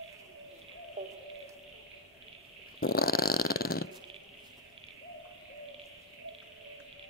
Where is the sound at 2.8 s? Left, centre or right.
Left.